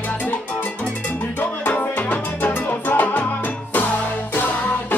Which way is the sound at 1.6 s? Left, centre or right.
Left.